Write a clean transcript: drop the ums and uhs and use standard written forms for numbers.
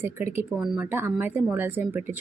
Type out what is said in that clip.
ఎక్కడికి పోవన్నమాట. అమ్మ అయితే మోడల్స్ ఏం.